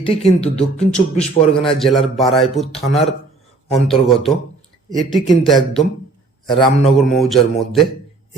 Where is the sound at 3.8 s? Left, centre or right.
Centre.